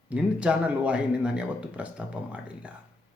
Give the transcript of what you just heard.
ನಿನ್ನ ಚಾನಲ್ ವಾಹಿನಿ ನಾನು ಯಾವತ್ತೂ ಪ್ರಸ್ತಾಪ ಮಾಡಿಲ್ಲ.